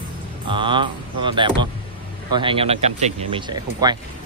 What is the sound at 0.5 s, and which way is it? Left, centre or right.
Speech, centre.